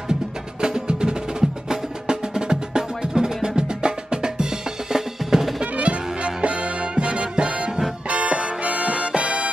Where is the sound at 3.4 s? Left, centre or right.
Right.